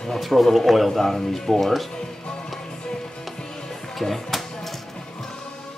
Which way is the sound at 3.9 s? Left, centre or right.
Centre.